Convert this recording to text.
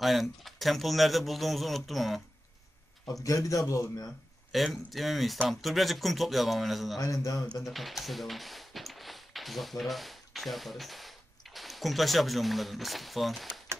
Aynen. Temple nerede bulduğumuzu unuttum ama. Abi gel bir daha bulalım ya. Emin miyiz? Tamam. Dur birazcık kum toplayalım ama en azından. Aynen, devam et. Ben de kaktüse devam. Uzaklara şey yaparız. Kum taşı yapacağım bunlardan ısıtıp falan.